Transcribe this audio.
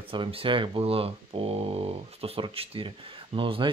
В MSI было по 144. Но, знаете,